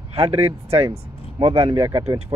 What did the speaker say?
100 times more than miaka 24.